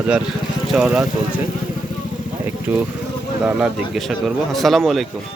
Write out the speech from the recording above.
বাজার চড়া চলছে, একটু দানা জিজ্ঞাসা করব। আসসালামু আলাইকুম।